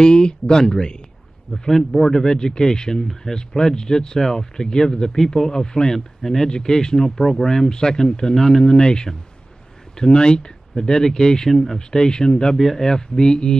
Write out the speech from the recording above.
Gundry. The Flint Board of Education has pledged itself to give the people of Flint an educational program second to none in the nation. Tonight, the dedication of station WFBE